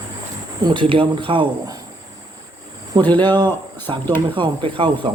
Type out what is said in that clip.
งวดที่แล้วมันเข้า งวดที่แล้วสามตัวไม่เข้า ไปเข้าสอง